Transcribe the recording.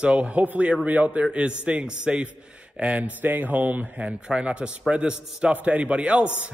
So hopefully everybody out there is staying safe and staying home and trying not to spread this stuff to anybody else.